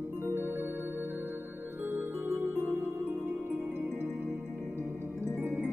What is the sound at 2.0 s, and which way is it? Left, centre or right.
Music, right.